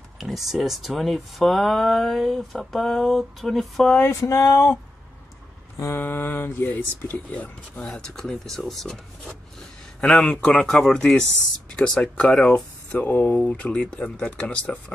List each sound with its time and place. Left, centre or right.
0.2 s speech: centre
4.1 s a sound: left
5.8 s speech: left
7.7 s speech: centre
13.0 s speech: left
13.4 s speech: centre